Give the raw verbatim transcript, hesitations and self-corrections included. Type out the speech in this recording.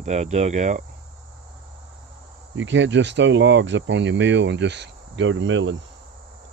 That I dug out. You can't just throw logs up on your mill and just go to milling.